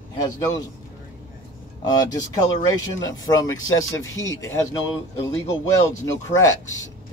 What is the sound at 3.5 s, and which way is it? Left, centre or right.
Speech, left.